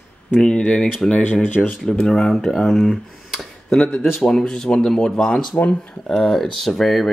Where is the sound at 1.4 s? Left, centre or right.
Left.